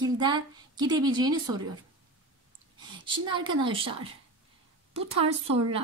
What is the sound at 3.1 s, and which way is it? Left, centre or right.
Speech, centre.